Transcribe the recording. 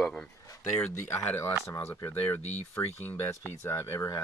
Of them. They are the. I had it last time I was up here. They are the freaking best pizza I've ever had.